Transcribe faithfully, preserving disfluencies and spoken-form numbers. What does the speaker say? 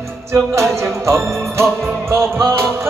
将爱情统统都抛开。